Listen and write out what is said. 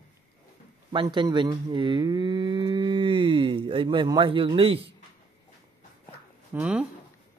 បាញ់ចេញវិញអីមេះយើងនេះហឹម។